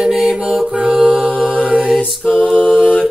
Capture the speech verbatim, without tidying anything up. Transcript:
Name, O Christ God.